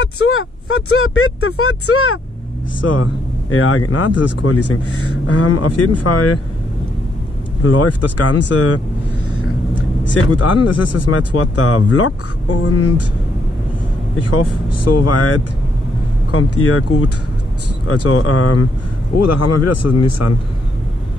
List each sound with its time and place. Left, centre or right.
0.0 s speech: left
2.8 s speech: left
7.6 s speech: left
10.3 s speech: left
14.2 s speech: left
16.3 s speech: left
19.1 s a man's voice: left